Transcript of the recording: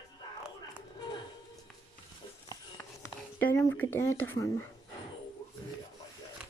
Tenemos que tener esta forma.